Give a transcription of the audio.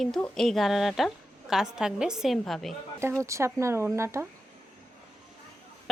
কিন্তু এই গারারাটার কাজ থাকবে সেমভাবে। এটা হচ্ছে আপনার ওড়নাটা।